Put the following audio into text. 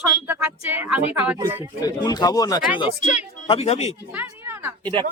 স্বরূপদা খাচ্ছে, আমি খাওয়াচ্ছি। ফুল খাবো না? ছেড়ে দাও। খাবি খাবি? হ্যাঁ, নিয়ে নাও না। এটা।